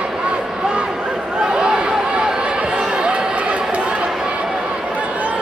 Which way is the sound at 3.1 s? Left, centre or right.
Right.